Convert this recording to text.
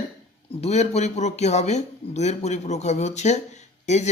দুইয়ের পরিপূরক কি হবে? দুইয়ের পরিপূরক হবে হচ্ছে এই যে।